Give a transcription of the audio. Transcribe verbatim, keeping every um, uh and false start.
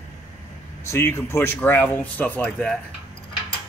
So you can push gravel, stuff like that.